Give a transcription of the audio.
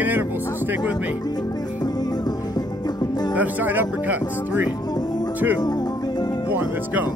Intervals, so stick with me. Left side uppercuts. 3, 2, 1, let's go.